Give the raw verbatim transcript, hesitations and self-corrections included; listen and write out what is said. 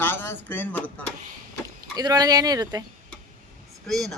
ಆದ್ಮೇಲೆ ಸ್ಕ್ರೀನ್ ಬರುತ್ತೆ ನೋಡಿ. ಇದ್ರೊಳಗೆ ಏನಿರುತ್ತೆ? ಸ್ಕ್ರೀನ್.